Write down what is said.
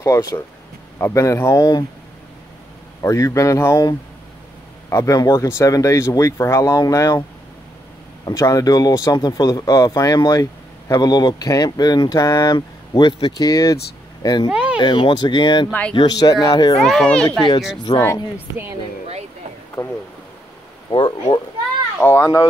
Closer. I've been at home, or you've been at home. I've been working 7 days a week for how long now? I'm trying to do a little something for the family, have a little camping time with the kids, and once again, Michael, you're sitting out here in front of the kids drunk. Son who's standing right there. Come on. Oh, I know.